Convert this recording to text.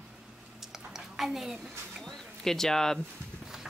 I made it. Good job.